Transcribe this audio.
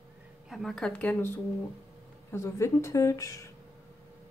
Ja, mag halt gerne so, ja, so Vintage.